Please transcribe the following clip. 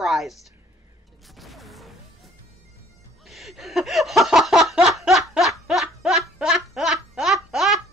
Surprised.